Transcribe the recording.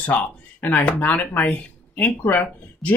Saw. And I mounted my Incra G.